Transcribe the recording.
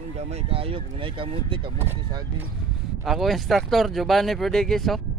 Gamay kayo kung naay kamuti, kamuti saging. Ako instructor Giovanni Prodiguez oh.